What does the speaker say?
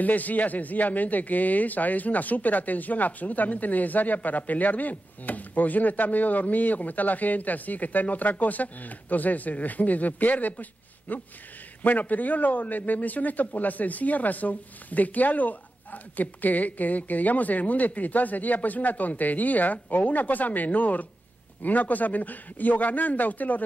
Él decía sencillamente que esa es una superatención absolutamente necesaria para pelear bien. Porque si uno está medio dormido, como está la gente así, que está en otra cosa, entonces pierde, pues, ¿no? Bueno, pero yo me menciono esto por la sencilla razón de que algo que digamos en el mundo espiritual sería pues una tontería o una cosa menor, una cosa menor. Yogananda, usted lo